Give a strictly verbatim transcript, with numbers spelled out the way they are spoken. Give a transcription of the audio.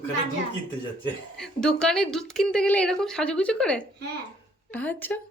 ওখানে দুধ কিনতে যাচ্ছে। দোকানে দুধ কিনতে গেলে এরকম সাজুগুজু করে? হ্যাঁ। আচ্ছা।